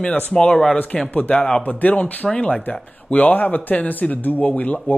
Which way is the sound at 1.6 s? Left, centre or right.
Left.